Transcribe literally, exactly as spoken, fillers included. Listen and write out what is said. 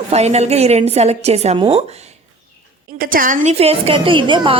ఫైనల్గా ఈ రెండు సెలెక్ట్ చేసాము. ఇంకా చాందిని ఫేస్కి అయితే ఇదే బాగా.